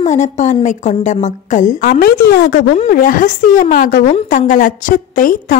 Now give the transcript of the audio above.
மனப்பான்மை கொண்ட மக்கள் அமைதியாகவும் ரகசியமாகவும் தங்கள் அச்சத்தை